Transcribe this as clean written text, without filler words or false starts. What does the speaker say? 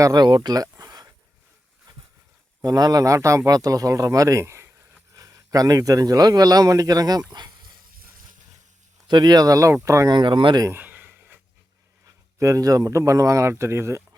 ஓட்டல. அதனால் நாட்டாம்பழத்தில் சொல்கிற மாதிரி கண்ணுக்கு தெரிஞ்ச அளவுக்கு வெள்ளாமை பண்ணிக்கிறாங்க, தெரியாதெல்லாம் விட்டுறாங்கங்கிற மாதிரி தெரிஞ்சதை மட்டும் பண்ணுவாங்களான்னு தெரியுது.